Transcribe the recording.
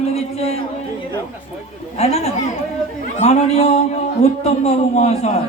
তুলে দিচ্ছে না না, মাননীয় উত্তম বাবু মহাশয়।